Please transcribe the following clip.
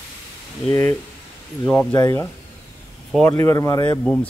ये रॉब जाएगा, four liver हमारा ये बूम।